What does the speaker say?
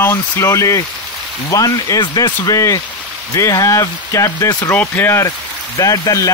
Down slowly. One is this way. We have kept this rope here that the